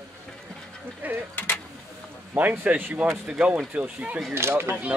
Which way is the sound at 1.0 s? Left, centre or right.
Right.